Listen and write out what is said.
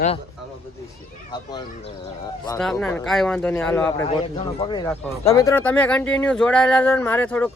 આમાં બધું છે. સ્થાપના કાંઈ વાંધો નહીં, હાલો આપણે ગોઠવી. પકડી રાખો. તો મિત્રો, તમે કન્ટિન્યુ જોડાયેલા છો ને મારે થોડુંક.